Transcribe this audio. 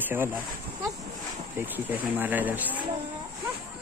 वाला देखिए कैसे मार रहा है इधर।